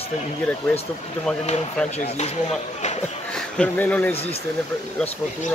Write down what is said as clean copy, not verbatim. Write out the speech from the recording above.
In dire questo, potevo anche dire un francesismo, ma per me non esiste la sfortuna.